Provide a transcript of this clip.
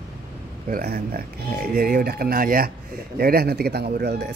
Quran. Oke. Jadi udah kenal ya. Ya udah nanti kita ngobrol.